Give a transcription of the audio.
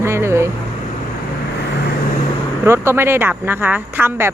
ให้เลย รถก็ไม่ได้ดับนะคะทำแบบ